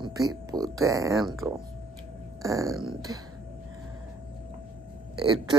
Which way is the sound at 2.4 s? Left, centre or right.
Centre.